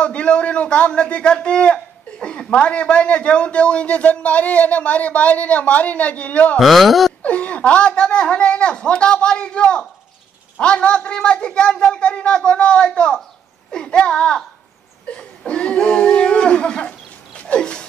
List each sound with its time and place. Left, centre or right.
0.0 s a man's voice: centre
6.6 s speech: centre
7.2 s a woman's voice: left
15.0 s a sound: centre